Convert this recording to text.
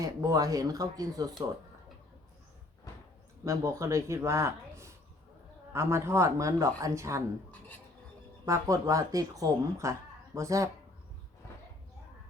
บัวเห็นเขากินสดๆ แม่บัวก็เลยคิดว่า เอามาทอดเหมือนดอกอัญชัน ปรากฏว่าติดขมค่ะบ่แซ่บ